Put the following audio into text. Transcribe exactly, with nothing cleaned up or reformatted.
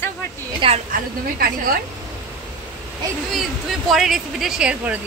এটা আলুর দমের কারিগর। এই তুমি তুমি পরে রেসিপিটা শেয়ার করে দিও।